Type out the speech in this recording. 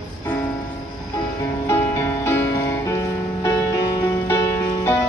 (no speech)